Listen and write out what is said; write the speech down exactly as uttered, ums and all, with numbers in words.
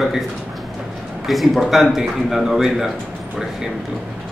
Que es, que es importante en la novela, por ejemplo.